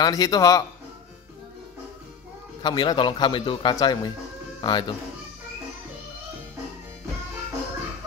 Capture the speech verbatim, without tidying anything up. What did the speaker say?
Jangan di situ, Ho. Kamila tolong kamu itu kaca ya, Mui. Nah, itu.